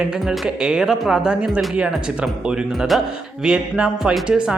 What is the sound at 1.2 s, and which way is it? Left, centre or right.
Speech, centre.